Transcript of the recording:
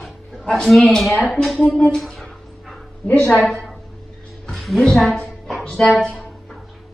А, нет, нет, нет, нет. Лежать. Лежать. Ждать.